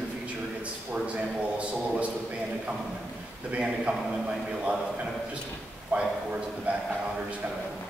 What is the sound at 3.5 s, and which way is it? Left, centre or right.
Speech, centre.